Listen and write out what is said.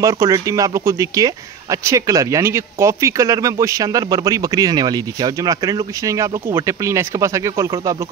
Quality में आप लोग को देखिए अच्छे कलर यानी कि कॉफ़ी कलर में बहुत शानदार बर्बरी बकरी रहने वाली दिखिए। और जो मेरा करंट लोकेशन है आप लोग को वटेपल्ली इसके पास आके कॉल करो तो आप लोग को।